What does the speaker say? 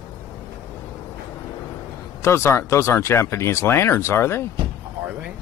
Those aren't Japanese lanterns, are they? Are they?